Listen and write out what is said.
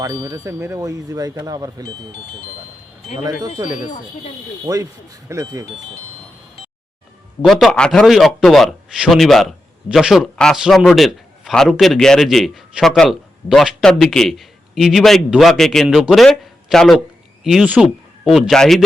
বাড়ি মেরেছে, মেরে ওই ইজি বাইক আবার ফেলে দিয়ে গেছে জায়গাটা, ফেলাই তো চলে গেছে, ওই ফেলে দিয়ে গেছে। গত 18ই অক্টোবর শনিবার যশোর আশ্রম রোডের ফারুকের গ্যারেজে সকাল 10টার দিকে ইজিবাইক ধোয়াকে কেন্দ্র করে চালক ইউসুফ ও জাহিদের।